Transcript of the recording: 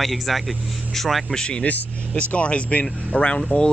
Exactly, track machine. This car has been around all